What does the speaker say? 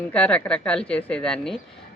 ఇంకా రకరకాలు చేసేదాన్ని.